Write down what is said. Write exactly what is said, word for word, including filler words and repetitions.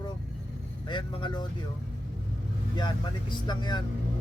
Ayan mga lodi, oh. Yan, manipis lang yan.